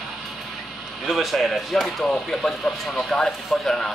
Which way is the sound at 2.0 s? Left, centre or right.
Centre.